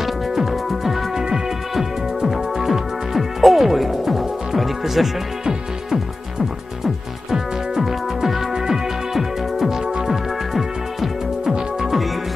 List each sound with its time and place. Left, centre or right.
0.0 s music: centre
6.8 s music: centre